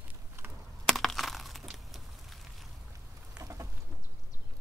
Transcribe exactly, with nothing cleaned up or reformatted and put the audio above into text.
(no speech)